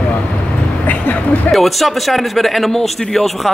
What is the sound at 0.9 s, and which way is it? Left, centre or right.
Vehicle, left.